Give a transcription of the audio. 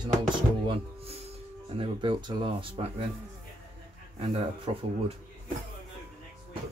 An old school one, and they were built to last back then, and out of proper wood.